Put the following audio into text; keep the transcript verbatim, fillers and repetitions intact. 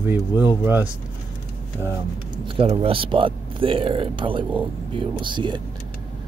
It will rust. Um, it's got a rust spot there. It probably won't be able to see it.